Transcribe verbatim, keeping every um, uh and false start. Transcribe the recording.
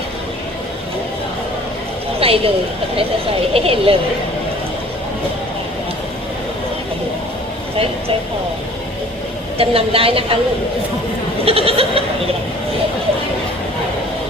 ใส่เลยใส่ใส่ใส่ให้เห็นเลย ใช้ใช้คอ จำนำได้นะคะลูก